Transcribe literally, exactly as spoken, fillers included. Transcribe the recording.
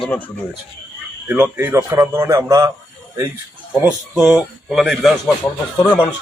আন্দোলন শুরু হয়েছে। এই এই রক্ষার আন্দোলনে আমরা এই সমস্ত কল্যাণী বিধানসভা সর্বস্তরের মানুষ।